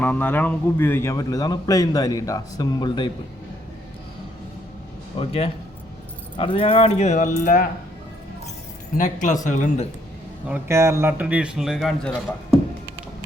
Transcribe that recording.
എന്നാലാണ് നമുക്ക് ഉപയോഗിക്കാൻ പറ്റുള്ളൂ. ഇതാണ് പ്ലെയിൻ താലി കേട്ടോ, simple type. Okay, അടുത്ത് ഞാൻ കാണിക്കുന്നത് നല്ല നെക്ലസുകളുണ്ട്. നമ്മൾ കേരള ട്രഡീഷണൽ കാണിച്ചു തരാം കേട്ടോ.